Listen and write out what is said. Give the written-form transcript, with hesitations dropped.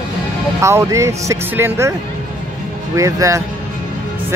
Audi 6-cylinder with